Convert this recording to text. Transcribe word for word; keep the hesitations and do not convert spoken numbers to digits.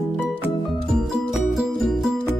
(no speech)